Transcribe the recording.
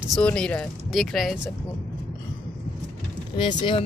सो नहीं रहा है, देख रहा है सबको। वैसे हम।